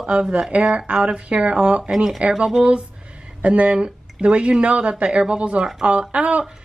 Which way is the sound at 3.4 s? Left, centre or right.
Right.